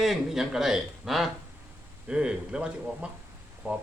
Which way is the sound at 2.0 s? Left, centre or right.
Centre.